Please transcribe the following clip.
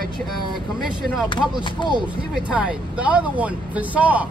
Commissioner of Public Schools, he retired. The other one, Vassar.